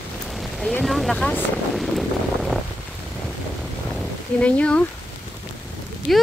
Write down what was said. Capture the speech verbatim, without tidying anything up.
Ayan oh, lakas. Tingnan nyo oh.